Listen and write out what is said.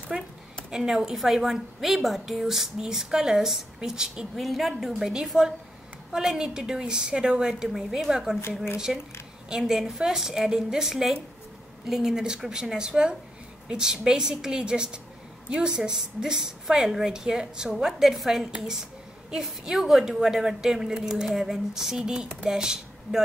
Script. And now if I want Waybar to use these colors, which it will not do by default, all I need to do is head over to my Waybar configuration and then first add in this line, link in the description as well, which basically just uses this file right here. So what that file is, if you go to whatever terminal you have and cd dash.